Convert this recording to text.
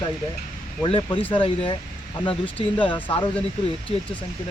ಇದೆ, ಒಳ್ಳೆ ಪರಿಸರ ಇದೆ ಅನ್ನೋ ದೃಷ್ಟಿಯಿಂದ ಸಾರ್ವಜನಿಕರು ಹೆಚ್ಚು ಹೆಚ್ಚು ಸಂಖ್ಯೆಯಲ್ಲಿ.